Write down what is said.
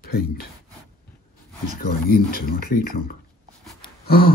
Paint is going into my tree trunk.